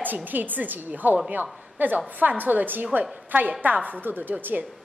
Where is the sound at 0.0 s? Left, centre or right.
Right.